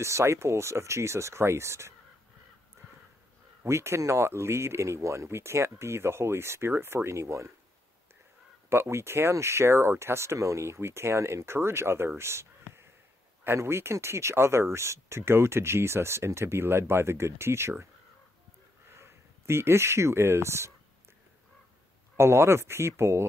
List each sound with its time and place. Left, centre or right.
0.0 s speech: right
3.6 s speech: right
8.6 s speech: right
12.2 s a sound: right
13.6 s speech: right
18.9 s speech: right
22.1 s speech: right